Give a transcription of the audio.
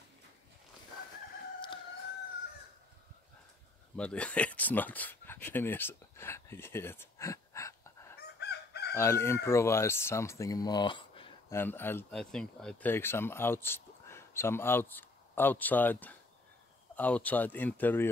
But it's not finished yet. I'll improvise something more, and I think I take some outside interior.